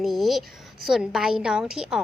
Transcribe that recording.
นี้ ส่วนใบน้องที่ออก